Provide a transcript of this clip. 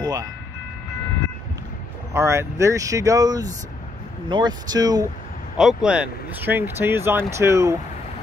All right, there she goes north to Oakland. This train continues on to